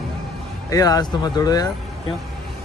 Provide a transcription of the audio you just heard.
यार आज तो मत दौड़ो यार। क्यों?